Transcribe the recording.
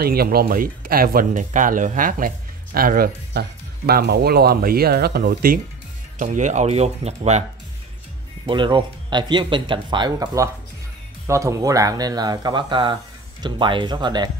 Những dòng loa Mỹ Evan này, KLH này, AR, ba mẫu loa Mỹ rất là nổi tiếng trong giới audio nhạc vàng. Bolero hai phía bên cạnh phải của cặp loa, loa thùng gỗ lạng nên là các bác trưng bày rất là đẹp.